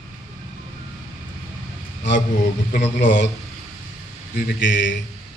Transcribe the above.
నాకు గుర్తున్నందులో దీనికి.